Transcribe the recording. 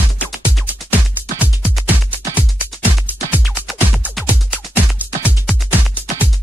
(no speech)